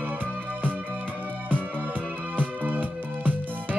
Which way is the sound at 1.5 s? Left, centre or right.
Right.